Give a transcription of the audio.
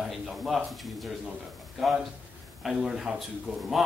illallah, which means there is no God but God. I learned how to go to mosque.